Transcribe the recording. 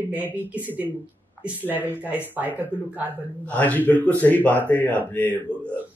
मैं भी किसी दिन इस लेवल का, इस पाए का गुलूकार बनूंगा। हाँ जी, बिल्कुल सही बात है। आपने।